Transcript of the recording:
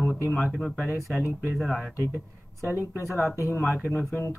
होती है मार्केट में पहले सेलिंग प्रेशर आया, ठीक है। सेलिंग प्रेशर आते ही मार्केट में फिर।